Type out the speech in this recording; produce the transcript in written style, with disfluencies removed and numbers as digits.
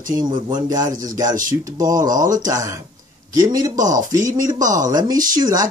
Team with one guy that just got to shoot the ball all the time. Give me the ball. Feed me the ball. Let me shoot. I